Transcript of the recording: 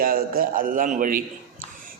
அதுதான் வழி.